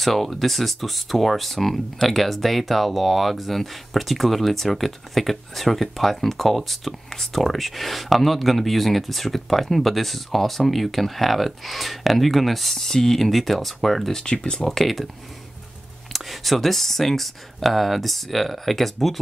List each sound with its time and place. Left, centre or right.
0.0 s speech: centre
14.2 s speech: left
14.7 s speech: centre
16.1 s speech: centre